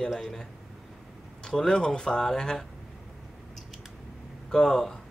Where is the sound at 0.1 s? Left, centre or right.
Centre.